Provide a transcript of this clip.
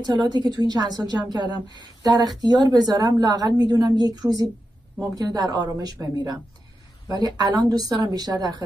اطلاعاتی که تو این چند سال جمع کردم در اختیار بذارم، لااقل می‌دونم یک روزی ممکنه در آرامش بمیرم. ولی الان دوست دارم بیشتر در.